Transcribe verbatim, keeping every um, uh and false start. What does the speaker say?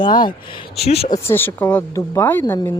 Чуєш, оцей шоколад Дубай на.